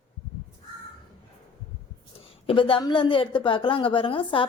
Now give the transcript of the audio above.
இப்போ தம்லேருந்து எடுத்து பார்க்கலாம். அங்கே பாருங்கள்,